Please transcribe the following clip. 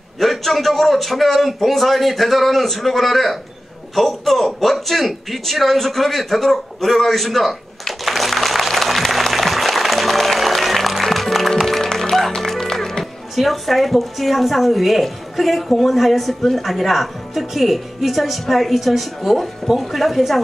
열정적으로 참여하는 봉사인이 되자라는 슬로건 아래 더욱더 멋진 비치 라이온스 클럽이 되도록 노력하겠습니다. 지역사회 복지 향상을 위해 크게 공헌하였을 뿐 아니라 특히 2018-2019 본클럽 회장.